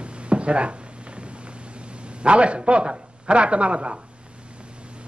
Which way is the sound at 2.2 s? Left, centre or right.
Right.